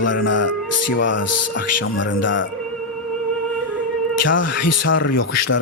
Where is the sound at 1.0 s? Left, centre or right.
Left.